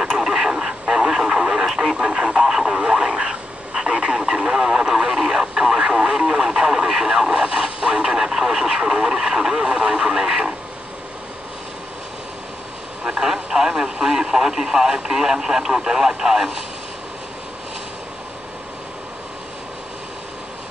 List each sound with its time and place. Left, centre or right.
0.2 s radio: centre
13.2 s speech: centre